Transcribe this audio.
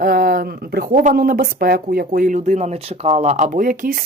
приховану небезпеку, якої людина не чекала, або якісь.